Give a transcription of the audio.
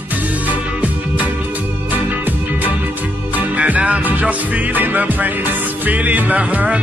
And I'm just feeling the pain, feeling the hurt.